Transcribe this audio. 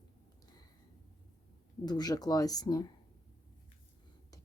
Дуже класні.